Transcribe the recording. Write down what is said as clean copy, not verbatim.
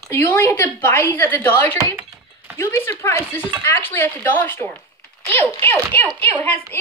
You only have to buy these at the Dollar Tree. You'll be surprised. This is actually at the dollar store. Ew, ew, ew, ew. It has,